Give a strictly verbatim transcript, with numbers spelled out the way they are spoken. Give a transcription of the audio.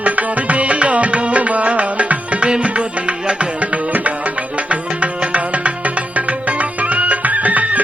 করবে অপমান, প্রেম করিয়া গেল আমার কুলমান।